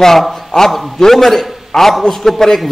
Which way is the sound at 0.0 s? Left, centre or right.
Centre.